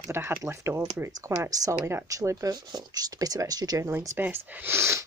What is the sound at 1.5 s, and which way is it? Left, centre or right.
Speech, right.